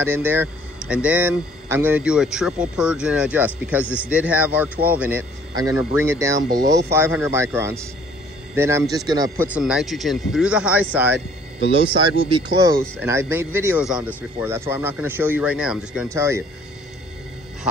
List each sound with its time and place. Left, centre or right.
0.0 s speech: centre
3.8 s a man's voice: centre
4.1 s a man's voice: centre
11.7 s a man's voice: centre